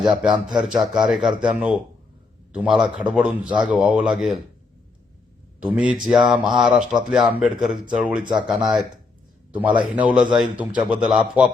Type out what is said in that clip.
माझ्या पॅन्थरच्या कार्यकर्त्यांनो, तुम्हाला खडबडून जाग व्हावं लागेल. तुम्हीच या महाराष्ट्रातल्या आंबेडकर चळवळीचा कणा आहेत. तुम्हाला हिनवलं जाईल, तुमच्याबद्दल अफवा.